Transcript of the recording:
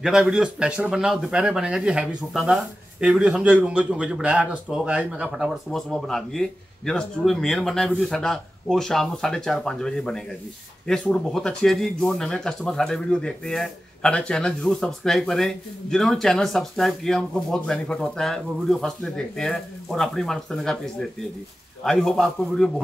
ਜਿਹੜਾ video special ਬਣਨਾ, ਉਹ ਦੁਪਹਿਰੇ ਬਣੇਗਾ ਜੀ ਹੈਵੀ ਸੂਟਾਂ ਦਾ। ਇਹ ਵੀਡੀਓ ਸਮਝੋ ਹੀ ਰੁੰਗੇ ਝੁੰਗੇ ਚ ਬਣਾਇਆ, ਸਾਡਾ ਸਟਾਕ ਆਇਆ ਸੀ, ਮੈਂ ਕਿਹਾ ਫਟਾਫਟ ਸਵੇਰ ਸਵੇਰ ਬਣਾ ਦਈਏ। ਜਿਹੜਾ ਸਟੂਡੀਓ ਮੇਨ ਬਣਨਾ ਵੀਡੀਓ ਸਾਡਾ, ਉਹ ਸ਼ਾਮ ਨੂੰ 4:30 5 ਵਜੇ ਬਣੇਗਾ ਜੀ। ਇਹ ਸੂਟ ਬਹੁਤ ਅੱਛੇ ਹੈ ਜੀ। जो ਨਵੇਂ ਕਸਟਮਰ ਸਾਡੇ ਵੀਡੀਓ देखते हैं, ਸਾਡਾ चैनल जरूर सब्सक्राइब करें। जिन्होंने चैनल सब्सक्राइब किया, उनको बहुत बेनिफिट होता है। वो वीडियो फर्स्ट में देखते हैं और अपनी मनपसंद का पीस लेते हैं जी। I hope आपको वीडियो बहुत।